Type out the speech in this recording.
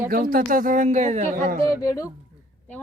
गवताचाच रंग आहे त्याला. मुख्य खाद्य आहे बेडूक.